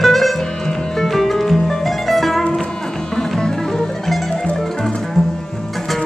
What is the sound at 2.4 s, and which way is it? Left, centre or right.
Music, centre.